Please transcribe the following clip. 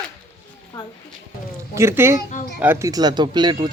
कीर्ती, तिथला तो प्लेट.